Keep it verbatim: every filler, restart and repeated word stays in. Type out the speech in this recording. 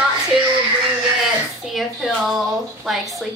Not to, we'll bring it, see if he'll like sleep.